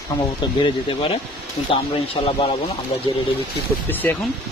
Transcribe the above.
সম্ভবত বেড়ে যেতে পারে, কিন্তু আমরা ইনশাল্লাহ বাড়াবো না। আমরা যে রেটে বিক্রি করতেছি এখন।